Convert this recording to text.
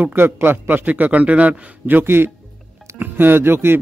का प्लास्टिक का कंटेनर जो कि